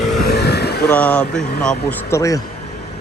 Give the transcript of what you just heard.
Grabe, nakapostre.